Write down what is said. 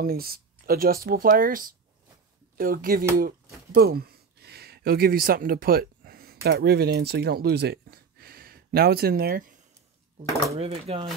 On these adjustable pliers, it'll give you, boom, it'll give you something to put that rivet in so you don't lose it. Now it's in there. We'll get a rivet gun.